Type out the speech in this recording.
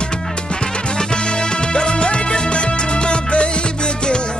Gotta make it back to my baby again.